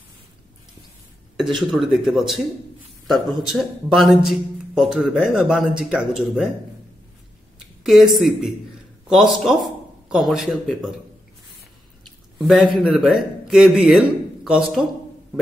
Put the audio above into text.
এই যে সূত্রটি দেখতে পাচ্ছি। তারপর হচ্ছে বাণিজ্যিক পত্রের ব্যয় বা বাণিজ্যিক কাগজের ব্যয়, KCP, cost of commercial paper. Bank ঋণের ব্যয়, KBL, cost of.